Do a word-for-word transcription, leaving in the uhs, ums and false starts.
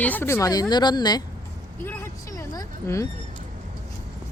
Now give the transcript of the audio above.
술이 많이 늘었네. 이걸 합치면은 응?